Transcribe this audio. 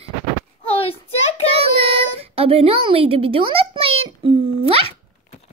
Hoşça kalın. Abone olmayı da bir de unutmayın. Mua!